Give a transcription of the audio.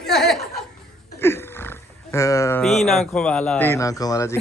तीन आंखों वाला। तीन आंखों वाला जी।